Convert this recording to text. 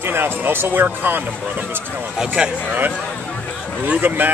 The announcement. Also wear a condom, brother. I'm just telling you. Okay. All right. Maruga.